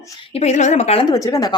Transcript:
இப்போ இதில் வந்து நம்ம கலந்து வச்சிருக்க அந்த